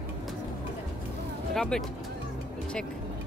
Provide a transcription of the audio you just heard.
Rub it. Check.